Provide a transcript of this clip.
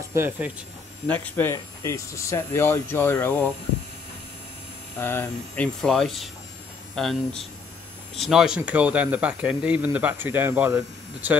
That's perfect. Next bit is to set the iGyro up in flight, and it's nice and cool down the back end, even the battery down by the